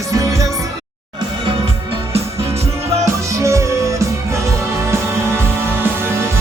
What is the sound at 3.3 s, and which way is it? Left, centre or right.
Music, right.